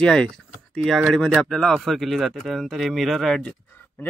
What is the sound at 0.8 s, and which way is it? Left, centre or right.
Speech, centre.